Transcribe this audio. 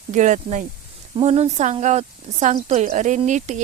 गिळत नाही. म्हणून सांगतोय, अरे नीट.